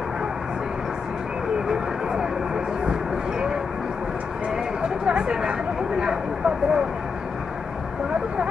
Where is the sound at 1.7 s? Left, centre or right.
Centre.